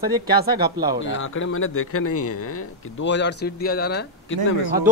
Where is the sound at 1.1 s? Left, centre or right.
Left.